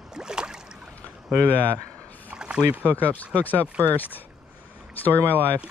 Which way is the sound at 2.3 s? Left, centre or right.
Centre.